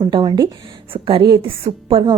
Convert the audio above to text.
ఉంటామండి. So curry అయితే సూపర్గా.